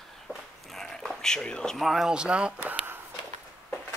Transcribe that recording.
All right, let me show you those miles now.